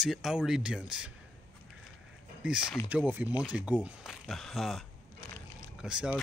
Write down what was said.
See how radiant. This is a job of a month ago. Aha. You can see how.